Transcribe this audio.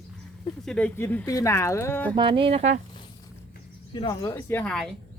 สิได้กินปีหน้าเอ้ย ประมาณนี้นะคะ พี่น้องเอ้ยเสียหาย